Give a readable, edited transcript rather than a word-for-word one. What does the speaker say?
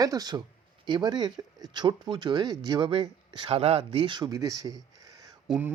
হ্যাঁ দর্শক, এবারের ছট পুজোয় যেভাবে সারা দেশ ও বিদেশে।